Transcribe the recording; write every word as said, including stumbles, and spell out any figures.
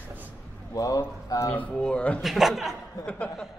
Well, um, Me four.